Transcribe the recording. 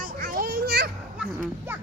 Airnya.